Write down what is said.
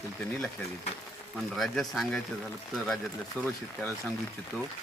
त्यांनी लक्षात घ्यायचं. पण राज्यात सांगायचं झालं तर राज्यातल्या सर्व शेतकऱ्याला सांगू इच्छितो.